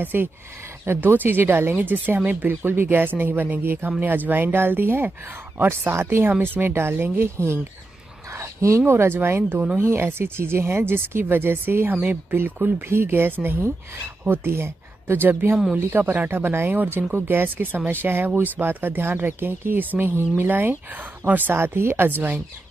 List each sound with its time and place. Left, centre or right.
0.0 s speech: right
8.3 s speech: right
21.5 s speech: right